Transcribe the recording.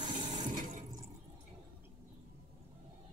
(no speech)